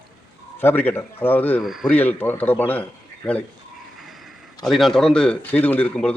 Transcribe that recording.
Fabricator, அதாவது பொறியியல் தொடர்பான வேலை. அதை நான் தொடர்ந்து செய்து கொண்டிருக்கும் பொழுது.